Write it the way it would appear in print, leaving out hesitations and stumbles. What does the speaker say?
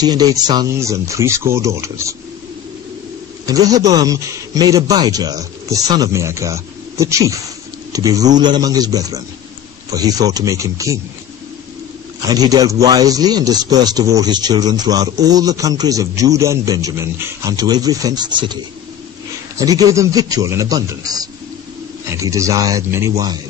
8 sons and 70 daughters. And Rehoboam made Abijah, the son of Maacah, the chief, to be ruler among his brethren, for he thought to make him king. And he dealt wisely and dispersed of all his children throughout all the countries of Judah and Benjamin, unto every fenced city. And he gave them victual in abundance. And he desired many wives.